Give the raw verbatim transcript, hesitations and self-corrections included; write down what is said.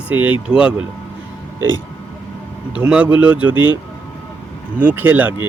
এই ধোঁয়াগুলো, এই ধোঁয়াগুলো যদি মুখে লাগে।